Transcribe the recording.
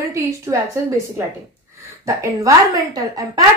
Communities to access basic lighting. The environmental impact.